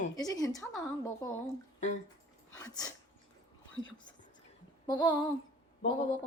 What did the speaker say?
이제 괜찮아. 먹어. 응. 아, 참. 어이없어. 먹어. 먹어, 먹어.